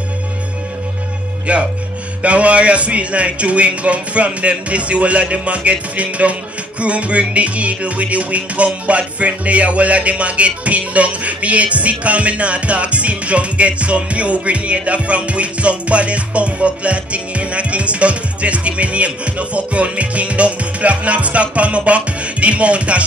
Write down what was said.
Yo, the warrior sweet like chewing gum. From them, this all of them a get fling down. Crew bring the eagle with the wing come. Bad friend they all of them a get pinned down. Me head sick and me not talk syndrome. Get some new grenade from wing. Some baddest bumbo clad thing in a Kingston. Just me name, no fuck round me kingdom. Black knapsack on my back, the mount a.